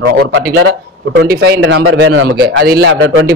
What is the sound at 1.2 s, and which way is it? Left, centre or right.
A man's voice, right.